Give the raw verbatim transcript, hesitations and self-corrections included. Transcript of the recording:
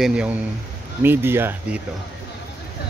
Yung media dito.